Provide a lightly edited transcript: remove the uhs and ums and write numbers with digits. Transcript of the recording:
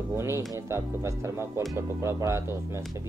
वो नहीं है तो आपके पास थर्माकोल का टुकड़ा पड़ा है तो उसमें से भी।